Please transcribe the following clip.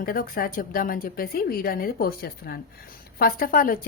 కదా, ఒకసారి చెప్దామని చెప్పేసి వీడియో అనేది పోస్ట్ చేస్తున్నాను. First of all వచ్చి